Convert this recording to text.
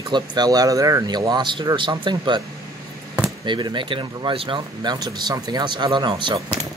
Clip fell out of there and you lost it or something, but maybe to make an improvised mount, mount it to something else. I don't know. So.